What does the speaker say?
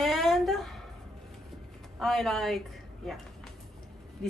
And I like, yeah, this.